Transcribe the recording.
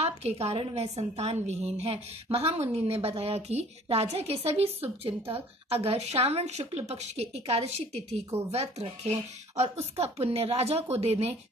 के कारण वह संतान विहीन है। महामुनि ने बताया कि राजा के सभी शुभचिंतक अगर श्रावण शुक्ल पक्ष की एकादशी तिथि को व्रत रखें और उसका पुण्य राजा को दे दें।